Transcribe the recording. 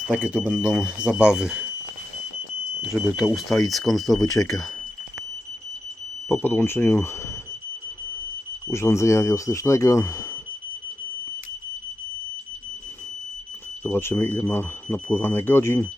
Takie to będą zabawy, żeby to ustalić, skąd to wycieka. Po podłączeniu urządzenia diagnostycznego zobaczymy, ile ma napływane godzin.